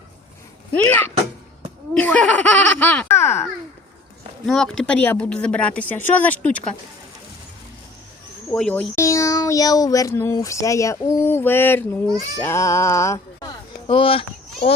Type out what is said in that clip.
На! Ну, ок, тепер я буду забиратися. Що за штучка? Ой-ой. Я увернувся, я увернувся. О.